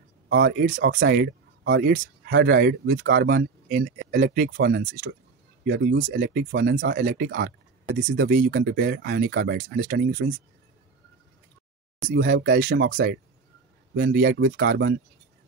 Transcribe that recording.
Or its oxide or its hydride with carbon in electric furnace. You have to use electric furnace or electric arc. This is the way you can prepare ionic carbides. Understanding, students? You have calcium oxide when react with carbon.